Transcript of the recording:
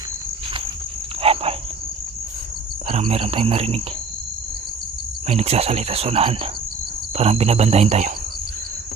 Ayan, tol. Parang meron tayong narinig. May nagsasalita sa unahan. Parang binabantayan tayo.